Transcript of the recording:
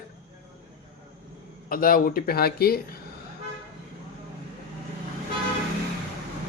ಅದ OTP ಹಾಕಿ.